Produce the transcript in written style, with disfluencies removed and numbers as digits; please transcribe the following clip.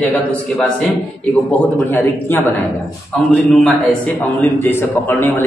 जाएगा तो उसके बाद से एगो बहुत बढ़िया रिक्तियां बनाएगा, अंगुली नुमा ऐसे अंगुली जैसे पकड़ने वाले।